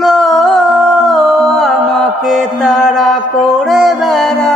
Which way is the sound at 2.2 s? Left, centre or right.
Centre.